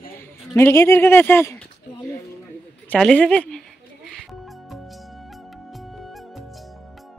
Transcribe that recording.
मिल गए तेरे को पैसे आज? 40 रुपये।